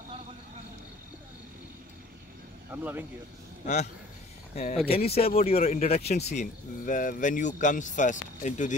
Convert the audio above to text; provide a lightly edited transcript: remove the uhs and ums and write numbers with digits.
I'm loving here. Can you say about your introduction scene when you comes first into the